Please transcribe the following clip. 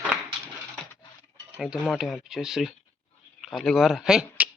एकदम मोठ्या मापाची वासरी. खाली गोरा. हे.